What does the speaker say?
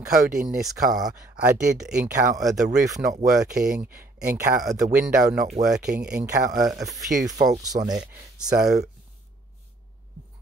Coding this car, I did encounter the roof not working, encounter the window not working, encounter a few faults on it. So.